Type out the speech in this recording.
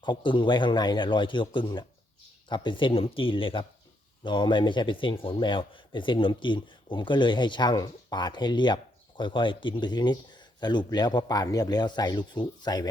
เขากึ่งไว้ข้างในนะรอยที่เขากึ่งนะครับเป็นเส้นขนมจีนเลยครับ เนาะไม่ใช่เป็นเส้นขนแมว เป็นเส้นขนมจีน ผมก็เลยให้ช่างปาดให้เรียบ ค่อยๆ กินไปทีนิดสรุปแล้วพอปาดเรียบแล้วใส่ลูกซุใส่แหวน